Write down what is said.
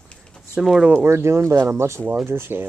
Similar to what we're doing, but on a much larger scale.